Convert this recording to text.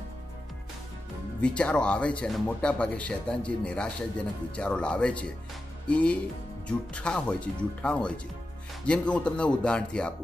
વિચારો આવે છે અને મોટા ભાગે શૈતાન જે નિરાશાજનક વિચારો લાવે છે એ જૂઠા હોય છે, જૂઠાણ હોય છે. જેમ કે હું તમને ઉદાહરણથી આપું.